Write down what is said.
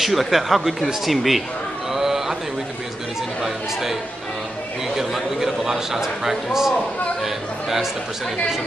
Shoot like that, how good can this team be? I think we can be as good as anybody in the state. We get up a lot of shots in practice, and that's the percentage we're shooting.